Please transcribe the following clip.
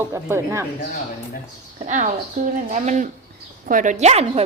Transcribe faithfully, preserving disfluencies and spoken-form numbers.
ก็เปิดน้ำ เป็นข้าวแบบนี้นะ คันอ้าวคือนั่นนะมัน ข่อยรถย่านข่อย